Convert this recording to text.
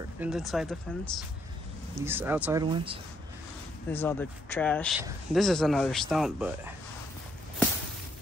Inside the fence. These outside ones. This is all the trash. This is another stump, but.